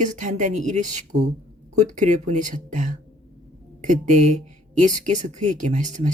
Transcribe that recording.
단단히 이르시고 곧 그를 보내셨다. 그때 예수께서 그에게 말씀하셨다.